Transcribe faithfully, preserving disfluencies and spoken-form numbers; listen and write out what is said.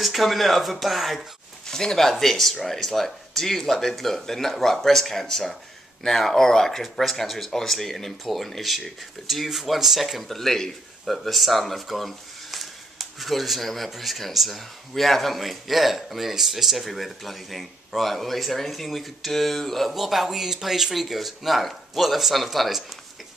Is coming out of a bag. The thing about this, right, is like, do you, like, they look, they're not, right, breast cancer. Now, all right, Chris, breast cancer is obviously an important issue, but do you for one second believe that the Sun have gone, we've got to do something about breast cancer? We have, haven't we? Yeah, I mean, it's, it's everywhere, the bloody thing. Right, well, is there anything we could do? Uh, what about we use Page Three Girls? No, what the Sun have done is,